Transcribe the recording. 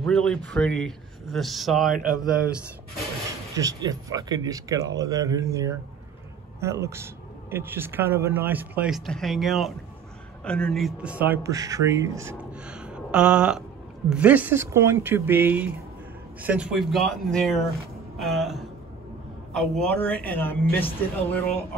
Really pretty, the side of those. Just if I could just get all of that in there. That looks, it's just kind of a nice place to hang out underneath the cypress trees. This is going to be, since we've gotten there, I water it and I mist it a little.